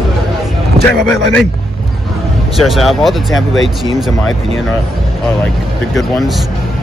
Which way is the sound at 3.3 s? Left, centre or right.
Left.